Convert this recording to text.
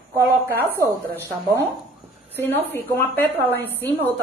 Colocar as outras, tá bom? Se não fica uma pétala lá em cima, outra.